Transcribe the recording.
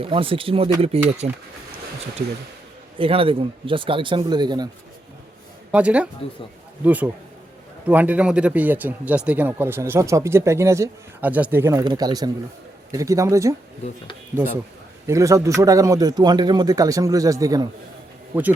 160-র মধ্যে এগুলো পেয়ে যাচ্ছেন। আচ্ছা, ঠিক আছে। এখানে দেখুন, জাস্ট কালেকশানগুলো দেখে নেন। আছে এটা? 200। 200, 200-এর মধ্যে এটা পেয়ে যাচ্ছেন। জাস্ট দেখে নাও কালেকশান, সব 6 পিসের প্যাকিং আছে। আর জাস্ট দেখে নাও এখানে কালেকশানগুলো। এটা কী দাম রয়েছে? 200। 200। এগুলো সব 200 টাকার মধ্যে, 200-এর মধ্যে কালেকশানগুলো জাস্ট দেখে নাও, প্রচুর।